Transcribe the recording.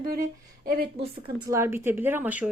Böyle evet bu sıkıntılar bitebilir ama şöyle.